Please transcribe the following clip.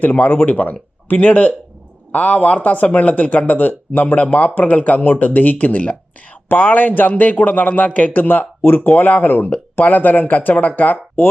മറുപടി പറഞ്ഞു. പിന്നീട് ആ വാർത്താ സമ്മേളനത്തിൽ കണ്ടത് നമ്മുടെ മാപ്രകൾക്ക് അങ്ങോട്ട് ദഹിക്കുന്നില്ല. പാളയം ചന്തയിൽ കൂടെ നടന്നാൽ കേൾക്കുന്ന ഒരു കോലാഹലമുണ്ട്. പലതരം കച്ചവടക്കാർ.